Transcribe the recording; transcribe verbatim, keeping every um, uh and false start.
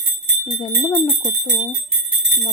ಇವೆಲ್ಲವನ್ನು ಕೊಟ್ಟು.